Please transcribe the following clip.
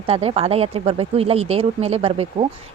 ಅಂತಾದರೆ ಪಾದಯಾತ್ರೆಗೆ ಬರಬೇಕು, ಇಲ್ಲ ಇದೇ ರೂಟ್ ಮೇಲೆ ಬರಬೇಕು.